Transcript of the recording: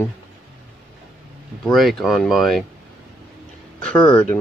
Break on my curd in